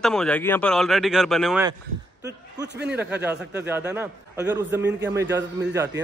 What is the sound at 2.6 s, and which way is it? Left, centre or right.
Speech, right.